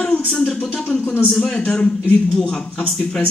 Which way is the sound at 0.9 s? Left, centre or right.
Left.